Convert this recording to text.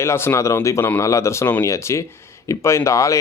கைலாசநாதரை வந்து இப்போ நம்ம நல்லா தரிசனம் பண்ணியாச்சு. இப்போ இந்த ஆலய